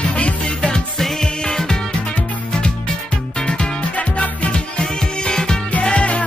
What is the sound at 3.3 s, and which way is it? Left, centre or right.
Music, left.